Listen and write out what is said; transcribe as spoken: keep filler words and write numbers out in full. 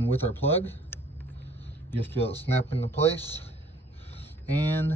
With our plug, you'll feel it snap into place, and